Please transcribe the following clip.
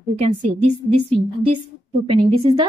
You can see this thing, this opening, this is the